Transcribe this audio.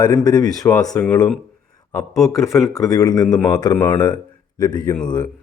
പാരമ്പര്യ വിശ്വാസങ്ങളും അപ്പോക്രിഫൽ കൃതികളിൽ നിന്ന് മാത്രമാണ് ലഭിക്കുന്നത്.